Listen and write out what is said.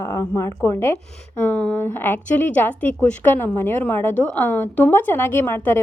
ಮಾಡಿಕೊಂಡೆ. ಆ್ಯಕ್ಚುಲಿ ಜಾಸ್ತಿ ಕುಷ್ಕ ನಮ್ಮ ಮನೆಯವ್ರು ಮಾಡೋದು, ತುಂಬ ಚೆನ್ನಾಗಿ ಮಾಡ್ತಾರೆ.